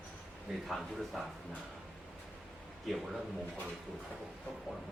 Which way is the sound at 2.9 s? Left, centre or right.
Centre.